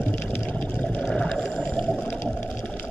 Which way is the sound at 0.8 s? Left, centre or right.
Left.